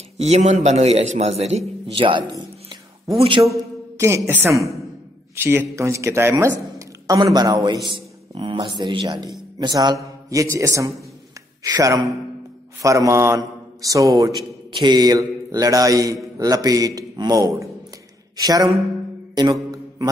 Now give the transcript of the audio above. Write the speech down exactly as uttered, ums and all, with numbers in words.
Yemen बनई अस मसदर जाली। वह वुचो कह इसम यथ तुहंज किताब मज, अमन बनावो अस मसदर जाली। मिसाल ये इसम शर्म, फरमान, सोच, खेल, लड़ाई, लपेट, मोड़। शर्म अमुक।